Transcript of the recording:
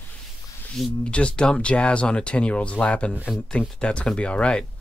Just dump jazz on a 10-year-old's lap and think that that's going to be all right.